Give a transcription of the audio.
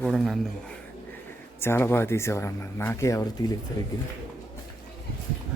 కూడా నన్ను చాలా బాగా తీసేవారు అన్నారు. నాకే ఎవరు తీయలేదు సరిగ్గా.